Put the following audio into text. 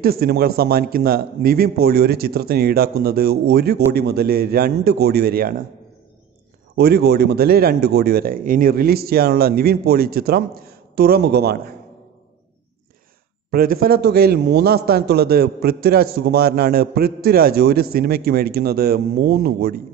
സിനിമകൾ സമ്മാനിക്കുന്ന നിവിൻ പോളി ഒരു ചിത്രത്തിന് ഈടാക്കുന്നത് 1 കോടി മുതൽ 2 കോടി വരെയാണ്. 1 കോടി മുതൽ 2 കോടി വരെ. ഇനി റിലീസ് ചെയ്യാനുള്ള നിവിൻ പോളി ചിത്രം തുറമുഖമാണ്. പ്രതിഫല തുകയിൽ മൂന്നാം സ്ഥാനത്തുള്ളത് പൃഥ്വിരാജ് സുകുമാരനാണ്. പൃഥ്വിരാജ് ഒരു സിനിമയ്ക്ക് മേടിക്കുന്നത് 3 കോടി.